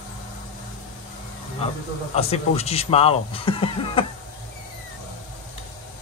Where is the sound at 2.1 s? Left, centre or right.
Centre.